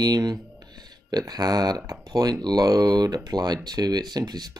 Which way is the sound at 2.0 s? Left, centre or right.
Right.